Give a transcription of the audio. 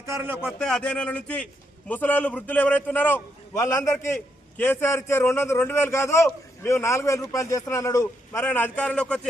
అధికారంలోకి వస్తే అదే నెల నుంచి ముసలాళ్ళు, వృద్ధులు ఎవరైతే ఉన్నారో వాళ్ళందరికీ కేసీఆర్ ఇచ్చే 2000 కాదు, మేము 4000 రూపాయలు చేస్తున్నా అన్నాడు. మరి ఆయన అధికారంలోకి వచ్చి